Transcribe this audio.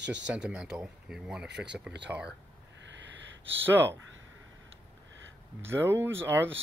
It's just sentimental. You want to fix up a guitar. So, those are the